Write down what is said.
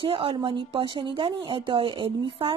آلمانی با شنیدن این ادعای علمی.